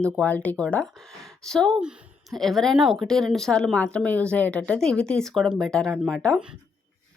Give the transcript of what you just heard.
Quality కూడా. So ఎవరైనా 1-2 సార్లు మాత్రమే యూజ్ అయ్యేటట్టయితే ఇవి తీసుకోవడం బెటర్ అనమాట.